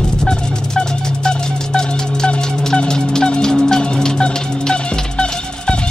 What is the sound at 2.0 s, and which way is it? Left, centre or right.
Music, left.